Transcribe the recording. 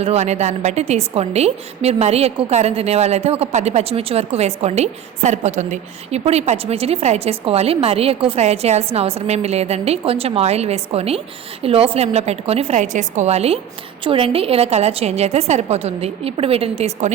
అనే దాన్ని బట్టి తీసుకోండి. మీరు మరీ ఎక్కువ కారం తినే వాళ్ళైతే ఒక 10 పచ్చిమిర్చి వరకు వేసుకోండి, సరిపోతుంది. ఇప్పుడు ఈ పచ్చిమిర్చిని ఫ్రై చేసుకోవాలి. మరీ ఎక్కువ ఫ్రై చేయాల్సిన అవసరం ఏమీ లేదండి. కొంచెం ఆయిల్ వేసుకొని లో ఫ్లేమ్లో పెట్టుకొని ఫ్రై చేసుకోవాలి. చూడండి, ఇలా కలర్ చేంజ్ అయితే సరిపోతుంది. ఇప్పుడు వీటిని తీసుకొని